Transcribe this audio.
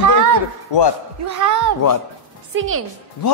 What? You have. What? Singing. What?